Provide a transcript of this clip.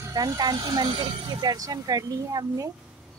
दंतकांति मंदिर के दर्शन कर लिए हमने।